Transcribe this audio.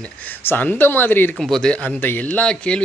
So அந்த மாதிரி இருக்கும்போது அந்த எல்லா கேள்வி.